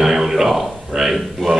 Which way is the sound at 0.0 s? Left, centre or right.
Centre.